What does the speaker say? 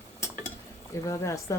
এভাবে আস্তে।